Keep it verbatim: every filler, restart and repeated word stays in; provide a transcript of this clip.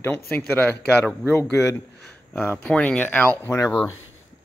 Don't think that I got a real good uh, pointing it out whenever.